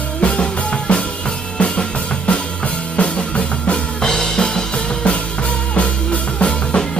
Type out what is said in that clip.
ように。